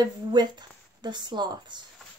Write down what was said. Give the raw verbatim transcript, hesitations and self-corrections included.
Live with the sloths.